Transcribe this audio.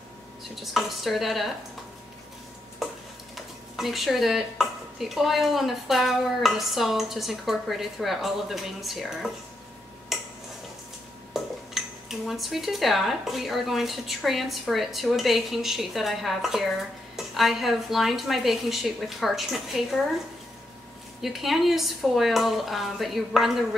So you're just going to stir that up. Make sure that the oil and the flour and the salt is incorporated throughout all of the wings here. And once we do that, we are going to transfer it to a baking sheet that I have here. I have lined my baking sheet with parchment paper. You can use foil, but you run the